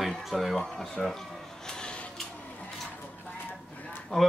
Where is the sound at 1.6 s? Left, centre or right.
Centre.